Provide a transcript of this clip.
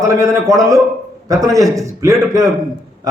మీదనే కోడళ్ళు పెత్తనం చేసి ప్లేటు.